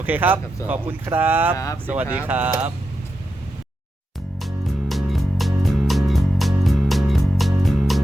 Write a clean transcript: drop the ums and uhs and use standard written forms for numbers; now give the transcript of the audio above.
เคครับ ขอบคุณครับ สวัสดีครับ